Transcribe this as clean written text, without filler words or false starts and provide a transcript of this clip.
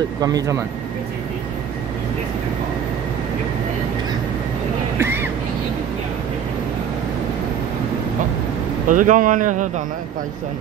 关闭车门。好，我是刚刚列车长的白身。